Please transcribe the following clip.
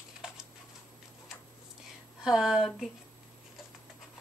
Hug.